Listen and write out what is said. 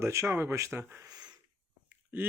Вибачте. І